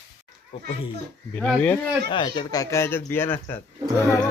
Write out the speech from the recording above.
पपई. बिना बिया? हा, याच्यात काय काय, याच्यात बिया नसतात.